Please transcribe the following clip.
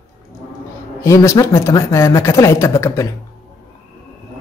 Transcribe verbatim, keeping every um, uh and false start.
ይህን መስመር መከተል አይጠበቅብንም።